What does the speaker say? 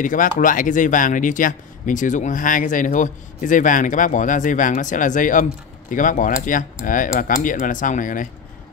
Thì các bác loại cái dây vàng này đi cho em. Mình sử dụng hai cái dây này thôi. Cái dây vàng này các bác bỏ ra, dây vàng nó sẽ là dây âm thì các bác bỏ ra cho em. Đấy, và cắm điện vào là xong này đây.